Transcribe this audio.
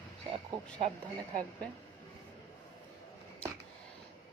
খুব সাবধানে থাকবে।